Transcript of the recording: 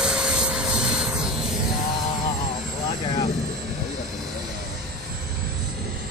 哇！好正啊！